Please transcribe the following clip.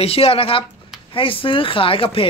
เชื่อนะครับ ให้ซื้อขายกับเพจ